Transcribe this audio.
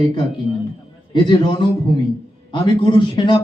একাকিনী, এ যে রণভূমি, আমি কুরু সেনা।